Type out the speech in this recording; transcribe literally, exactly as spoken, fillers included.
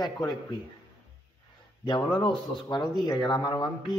Eccole qui. Diavolo rosso, squalo tigre, calamaro vampiro.